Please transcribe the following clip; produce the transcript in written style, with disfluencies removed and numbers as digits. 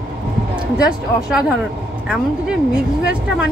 Just অসাধারণ। এমনকি যে মিক্স ভেজটা।